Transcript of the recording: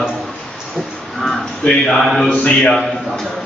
对，答案就是 C 啊。